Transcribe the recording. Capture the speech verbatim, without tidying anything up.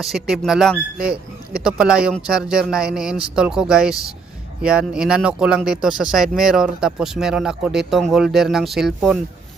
Positive na lang. Ito pala yung charger na ini-install ko, guys. Yan, inano ko lang dito sa side mirror, tapos meron ako ditong holder ng cellphone.